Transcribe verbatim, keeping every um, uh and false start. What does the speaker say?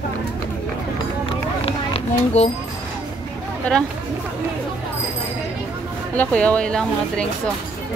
Munggo. Tara. Wala kuya, wala lang mga drinks oh.